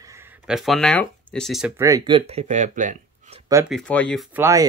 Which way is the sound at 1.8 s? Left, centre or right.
Centre.